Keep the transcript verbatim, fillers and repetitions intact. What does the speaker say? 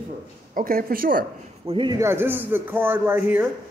Okay, for sure. Well, here you guys, this is the card right here.